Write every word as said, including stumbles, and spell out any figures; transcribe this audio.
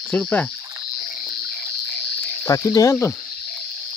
Tira o pé. Tá aqui dentro.